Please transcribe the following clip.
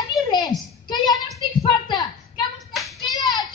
Ni res, que ja n'estic farta, que vostè es queda aquí.